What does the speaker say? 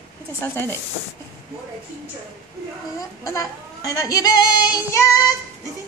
呢隻手仔嚟。係啦，得啦，係啦，預備一，你先。